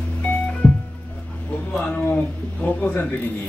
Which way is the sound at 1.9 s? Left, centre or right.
Left.